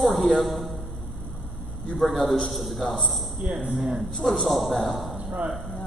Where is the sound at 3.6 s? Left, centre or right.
Right.